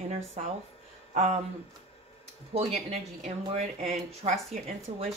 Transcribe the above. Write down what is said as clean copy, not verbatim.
Inner self. Pull your energy inward and trust your intuition.